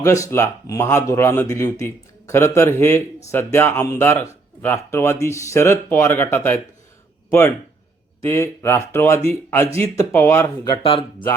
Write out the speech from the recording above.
ऑगस्टला महाधुरळानं दिली होती. खरं तर हे सध्या आमदार राष्ट्रवादी शरद पवार गटात आहेत, पण ते राष्ट्रवादी अजित पवार गटात.